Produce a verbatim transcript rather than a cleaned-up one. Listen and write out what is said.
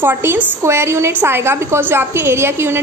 Fourteen square units आएगा, because जो आपके एरिया की यूनिट।